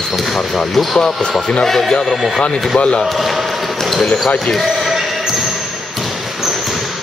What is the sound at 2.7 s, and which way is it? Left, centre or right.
Speech, left.